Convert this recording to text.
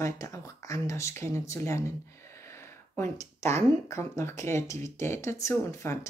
Auch anders kennenzulernen. Und dann kommt noch Kreativität dazu und Fantasie.